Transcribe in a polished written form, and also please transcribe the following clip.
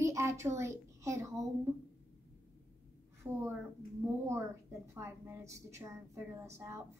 We actually head home for more than 5 minutes to try and figure this out.